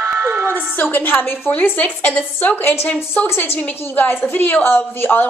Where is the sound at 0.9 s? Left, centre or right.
Left.